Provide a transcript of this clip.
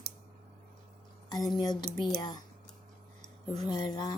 Ale mi odbija. Żela.